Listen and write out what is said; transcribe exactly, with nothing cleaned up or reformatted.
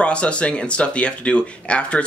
Processing and stuff that you have to do after it's